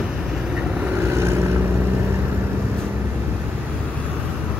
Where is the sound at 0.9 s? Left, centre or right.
Right.